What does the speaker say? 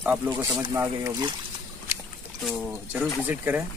आप लोगों को समझ में आ गई होगी, तो ज़रूर विजिट करें।